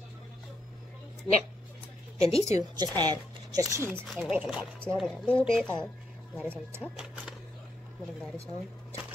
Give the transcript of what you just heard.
Now, then these two just had just cheese and ranch on the top. So now we're going to add a little bit of lettuce on top. A little lettuce on top.